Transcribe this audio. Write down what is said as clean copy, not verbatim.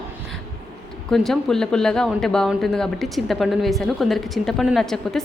కొంచెం పుల్ల పుల్లగా ఉంటే బాగుంటుంది కాబట్టి చింతపండును వేసాను. కొందరికి చింతపండు నచ్చకపోతే.